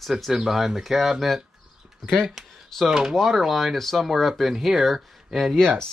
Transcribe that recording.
Sits in behind the cabinet. Okay, so water line is somewhere up in here, and yes,